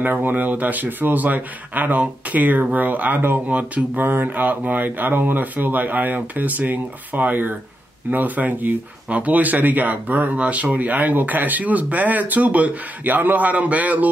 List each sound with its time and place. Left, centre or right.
0.0 s speech: right